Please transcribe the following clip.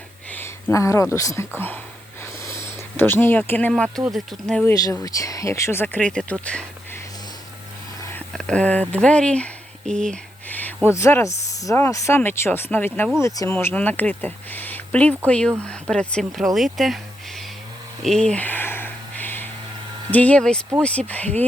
На градуснику. Тож ніякі нематоди тут не виживуть, якщо закрити тут двері. І от зараз за саме час, навіть на вулиці можна накрити плівкою, перед цим пролити. І дієвий спосіб від.